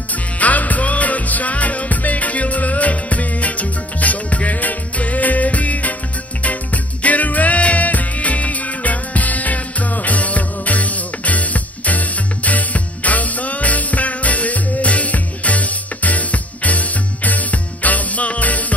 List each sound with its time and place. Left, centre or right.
0.1 s music: left